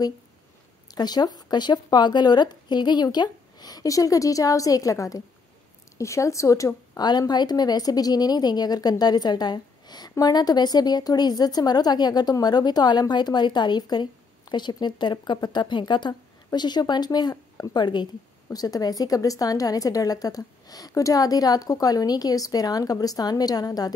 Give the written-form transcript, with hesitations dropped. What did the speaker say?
गई। कशफ, कशफ, पागल औरत, हिल गई हो क्या? ईशल का जी चाहा उसे एक लगा दे। ईशल सोचो, आलम भाई तुम्हें वैसे भी जीने नहीं देंगे अगर गंदा रिजल्ट आया। मरना तो वैसे भी है, थोड़ी इज्जत से मरो ताकि अगर तुम मरो भी तो आलम भाई तुम्हारी तारीफ करें। कश्यप ने तरफ का पत्ता फेंका था। वो शशो पंच में पड़ गई थी। उसे तो वैसे ही कब्रिस्तान जाने से डर लगता था। कुछ आधी रात को कॉलोनी के उस वीरान कब्रिस्तान में जाना, दादी।